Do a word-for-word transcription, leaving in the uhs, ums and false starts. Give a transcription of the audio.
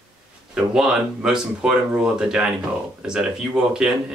The one most important rule of the dining hall is that if you walk in